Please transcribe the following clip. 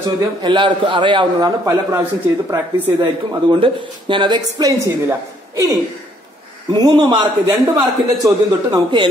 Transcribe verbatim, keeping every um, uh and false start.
ചോദ്യം എല്ലാവർക്കും അറിയാവുന്നതാണ്, പല പ്രാവശ്യം ചെയ്ത് പ്രാക്ടീസ് ചെയ്തായിരിക്കും, അതുകൊണ്ട് ഞാൻ അത് എക്സ്പ്ലെയിൻ ചെയ്യുന്നില്ല. ഇനി മൂന്ന് മാർക്ക് രണ്ട് മാർക്കിന്റെ ചോദ്യം തൊട്ട് നമുക്ക്.